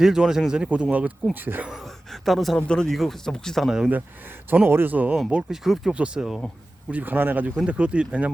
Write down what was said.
제일 좋아하는 생선이 고등어하고 꽁치예요. 다른 사람들은 이거 먹지도 않아요. 근데 저는 어려서 먹을 것이 그밖에 없었어요. 우리 집 가난해가지고. 근데 그것도 매년.